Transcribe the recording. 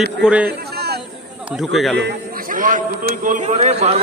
করে ঢুকে গেল। দুটোই গোল করে।